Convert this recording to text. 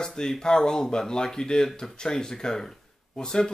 The power on button like you did to change the code. We'll simply